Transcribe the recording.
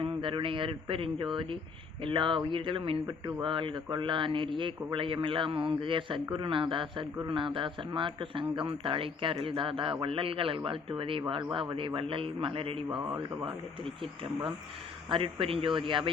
கருணை அருட்பெருஞ்சோதி. எல்லா உயிர்களும் இன்புற்று வாழ்க. கொல்லா நெறியே குவளையமெல்லாம் ஓங்குக. சத்குருநாதா சத்குருநாதா சன்மார்க்க சங்கம் தழைக்க அருள்தாதா. வள்ளல்களால் வாழ்த்துவதே வாழ்வாவதே வள்ளல் மலரடி வாழ்க வாழ்க. திருச்சிற்றம்பலம். அருட்பெருஞ்சோதி. அபய.